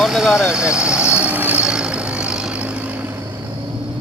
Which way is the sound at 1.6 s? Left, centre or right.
Centre.